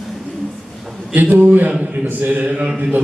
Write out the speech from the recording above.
Itu yang di Mesir. Kalau di